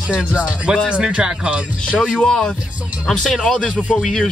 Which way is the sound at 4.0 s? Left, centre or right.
Centre.